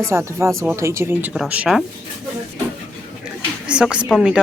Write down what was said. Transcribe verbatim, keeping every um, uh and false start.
Za dwa złote i dziewięć groszy. Sok z pomidorów.